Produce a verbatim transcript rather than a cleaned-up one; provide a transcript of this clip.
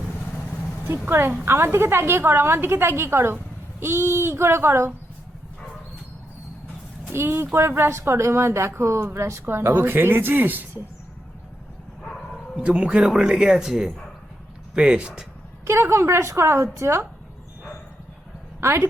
ঠিক করে আমার দিকে তাকিয়ে করো, আমার দিকে তাকিয়ে করো, ই করে করো, ই করে ব্রাশ করো। এমা দেখো ব্রাশ করো। বাবু খেয়ে নিয়েছিস? তো মুখের ওপরে লেগে আছে পেস্ট। কিরকম ব্রাশ করা হচ্ছে ও? আমি একটু।